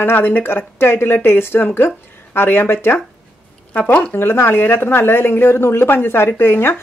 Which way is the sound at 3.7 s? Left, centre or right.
Left.